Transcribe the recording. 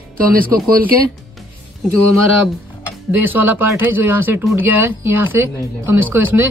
तो हम इसको खोल के जो हमारा बेस वाला पार्ट है जो यहाँ से टूट गया है, यहाँ से हम इसको इसमें।